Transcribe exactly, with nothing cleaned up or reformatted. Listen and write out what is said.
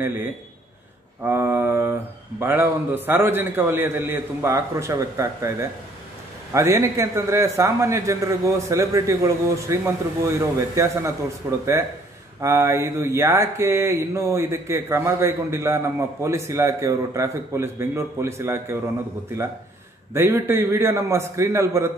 ಬಹಳ ಒಂದು ಸಾರ್ವಜನಿಕ ವಲಯದಲ್ಲಿ ತುಂಬ ಆಕ್ರೋಶ ವ್ಯಕ್ತ ಆಗ್ತಾ ಇದೆ. ಅದೇನಕ್ಕೆ ಅಂತಂದ್ರೆ ಸಾಮಾನ್ಯ ಜನರಿಗೂ ಸೆಲೆಬ್ರಿಟಿಗಳಿಗೂ ಶ್ರೀಮಂತರಿಗೂ ಇರೋ ವ್ಯತ್ಯಾಸನ ತೋರಿಸ್ಕೊಡುತ್ತೆ. ಇದು ಯಾಕೆ ಇನ್ನೂ ಇದಕ್ಕೆ ಕ್ರಮ ಕೈಗೊಂಡಿಲ್ಲ ನಮ್ಮ ಪೊಲೀಸ್ ಇಲಾಖೆಯವರು, traffic police, Bengaluru police ಇಲಾಖೆಯವರು ಅನ್ನೋದು ಗೊತ್ತಿಲ್ಲ. ದಯವಿಟ್ಟು ಈ ವಿಡಿಯೋ ನಮ್ಮ ಸ್ಕ್ರೀನಲ್ಲಿ ಬರುತ್ತೆ.